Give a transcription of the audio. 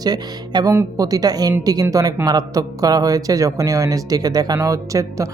এবং প্রতিটা এন্ট্রি কিন্তু অনেক মারাত্মক করা হয়েছে যখনই ওয়েনসডেকে দেখানো হচ্ছে। তো।